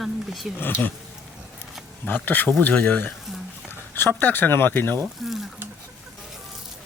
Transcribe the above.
অনেক বেশি হয়ে। ভাতটা সবুজ হয়ে যাবে। সবটা একসঙ্গে মাখিয়ে নেবো।